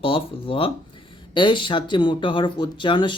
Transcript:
কফ, জ, এই সাতটি মোটা হরফ উচ্চারণের।